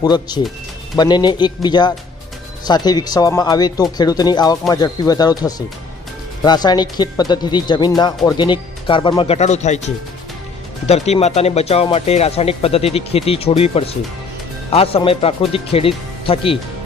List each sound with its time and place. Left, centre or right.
0.0 s speech: centre